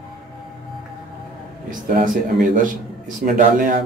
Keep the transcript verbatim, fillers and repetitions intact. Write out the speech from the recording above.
इस तरह से आमेज़िश इसमें डालें आप।